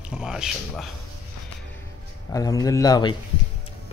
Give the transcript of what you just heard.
माशाअल्लाह, अल्हम्दुलिल्लाह भाई।